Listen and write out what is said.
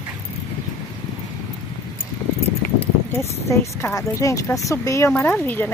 Descer a escada, gente, pra subir é uma maravilha, né?